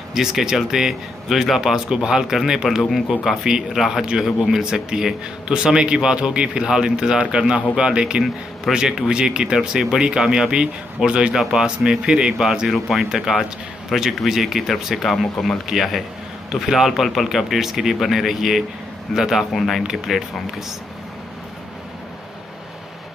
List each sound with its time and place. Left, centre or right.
0.1 s a man's voice: centre
19.5 s a man's voice: centre
19.9 s speech: centre